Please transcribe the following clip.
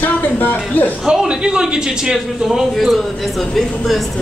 Talking about, listen. Hold it, you're gonna get your chance, Mr. Holmes. There's a big list.